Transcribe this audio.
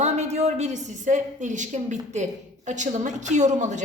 Ediyor. Birisi ise ilişkim bitti. Açılımı iki yorum alacak.